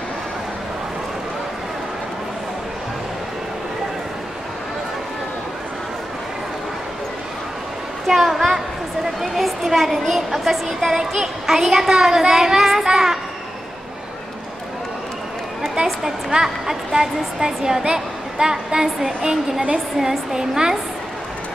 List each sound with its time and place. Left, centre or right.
8.1 s a sound: centre
9.2 s a woman's voice: centre
15.7 s a woman's voice: centre